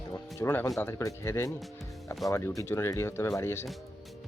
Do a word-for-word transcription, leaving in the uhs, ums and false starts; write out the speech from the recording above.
তো চলুন এখন তাড়াতাড়ি করে খেয়ে দেয়নি, তারপর আবার ডিউটির জন্য রেডি হতে হবে বাড়ি এসে।